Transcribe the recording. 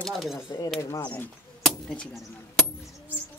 माल के साथ ए रे माल है। अच्छी कर।